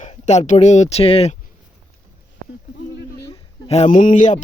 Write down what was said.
তারপরে হচ্ছে হ্যাঁ মুংলি।